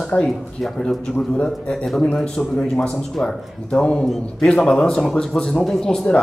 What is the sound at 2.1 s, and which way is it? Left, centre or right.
Speech, centre.